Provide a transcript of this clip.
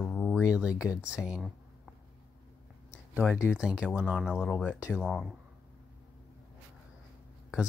Really good scene. Though I do think it went on a little bit too long. Because